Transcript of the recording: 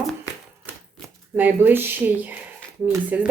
Найближчий місяць.